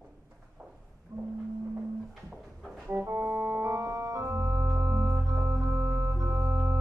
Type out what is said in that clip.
(no speech)